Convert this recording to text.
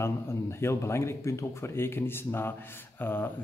Dan een heel belangrijk punt ook voor Eken is, na